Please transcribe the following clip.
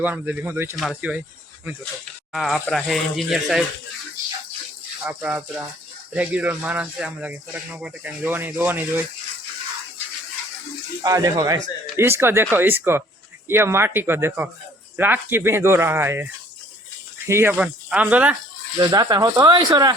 જોવાનું બધું હું જોઈ છે મારા સિવાય હું જોતો. આ આપણા હે એન્જિનિયર સાહેબ, આપણા રેગ્યુલર માણસ છે. આમાં લાગે ફરક ન પડે, કંઈ જોવાની જોવાની જ હોય. आ देखो गाइस, इसको देखो, इसको, ये माटी को देखो, लाख की भैंस दो रहा है ये। પણ આમ તો દાતા હો તો સોરા.